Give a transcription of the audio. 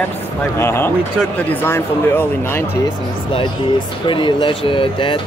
Like we took the design from the early 90s, and it's like these pretty leisure dad.